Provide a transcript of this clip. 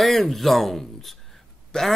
Fanzones.